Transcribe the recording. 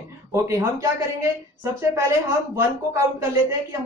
Okay, हम क्या करेंगे, सबसे पहले हम 1 को काउंट कर लेते हैं कि।